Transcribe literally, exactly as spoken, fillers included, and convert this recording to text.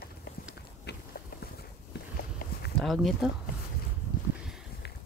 Tawag nito.